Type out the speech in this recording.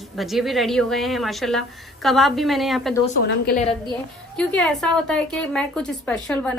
भजिए भी रेडी हो गए हैं माशाल्लाह। कबाब भी मैंने यहाँ पे 2 सोनम के लिए रख दिए हैं, क्योंकि ऐसा होता है कि मैं कुछ स्पेशल बना।